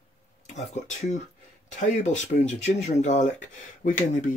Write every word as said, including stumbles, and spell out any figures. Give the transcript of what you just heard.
I've got two tablespoons of ginger and garlic. We're going to be